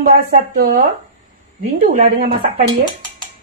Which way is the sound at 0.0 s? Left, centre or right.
Right.